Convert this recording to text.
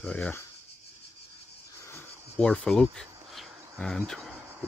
So yeah, worth a look and